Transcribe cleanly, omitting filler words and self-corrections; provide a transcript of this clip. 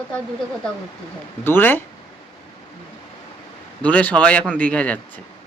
কোথাও দূরে কোথাও ঘুরতে যাবো। দূরে? দূরে সবাই এখন দীঘা যাচ্ছে।